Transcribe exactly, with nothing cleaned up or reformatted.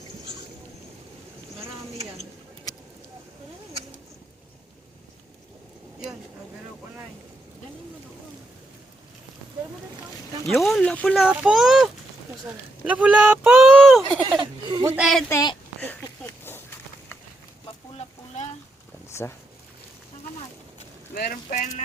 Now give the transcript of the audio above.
Marami yan. Yun, nagalaw ko na eh. Dalhin mo doon. Yun, lapu-lapo! Lapu-lapo! Butete. Mapula-pula. Tansa. Meron pa yan.